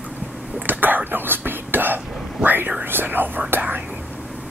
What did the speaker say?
The Cardinals beat the Raiders in overtime.